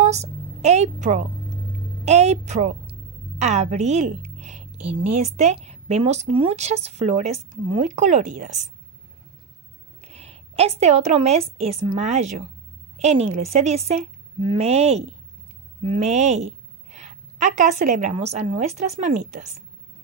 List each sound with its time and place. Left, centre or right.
0.0 s a woman's voice: right
4.4 s a sound: right
5.0 s speech: right
10.0 s a woman's voice: centre